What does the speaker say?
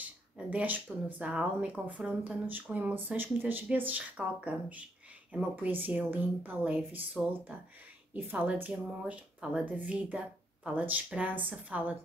Despe-nos a alma e confronta-nos com emoções que muitas vezes recalcamos. É uma poesia limpa, leve e solta e fala de amor, fala da vida, fala de esperança, fala de